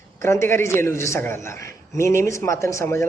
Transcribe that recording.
क्रांतिकारी जयलोजी सगळ्यांना. मी नेहमीच मातंग समाजाला.